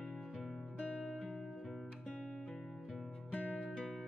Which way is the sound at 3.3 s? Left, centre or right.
Left.